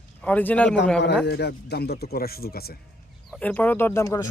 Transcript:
Original Murrah হবে না? এটা দাম দর তো করার সুযোগ আছে। এরপরও দরদাম করার।